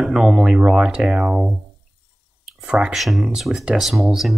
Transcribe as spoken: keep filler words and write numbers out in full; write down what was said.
Normally write our fractions with decimals in.